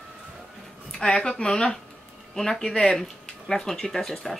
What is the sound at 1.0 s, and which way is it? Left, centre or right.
Speech, centre.